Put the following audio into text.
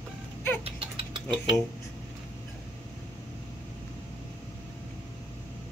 Uh-oh.